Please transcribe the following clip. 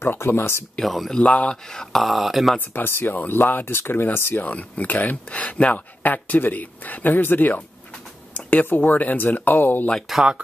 Proclamación, la emancipación, la discriminación, okay? Now, activity. Now, here's the deal. If a word ends in O, like taco,